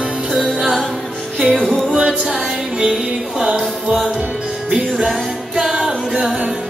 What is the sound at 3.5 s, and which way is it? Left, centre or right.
Music, right.